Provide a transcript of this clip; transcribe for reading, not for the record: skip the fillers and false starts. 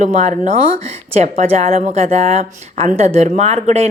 మారునో చెప్పజాలము కదా. అంత దుర్మార్గుడైన.